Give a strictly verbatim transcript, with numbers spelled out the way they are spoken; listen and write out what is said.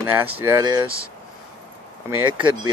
Nasty that is. I mean, it could be.